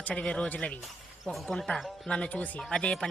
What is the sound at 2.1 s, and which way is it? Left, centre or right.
Speech, left.